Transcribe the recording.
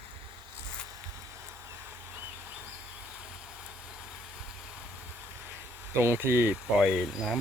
ตรงที่ปล่อยน้ำ